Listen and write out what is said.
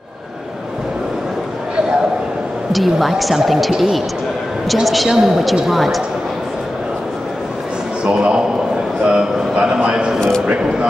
Do you like something to eat? Just show me what you want. So now Dynamite recognizes.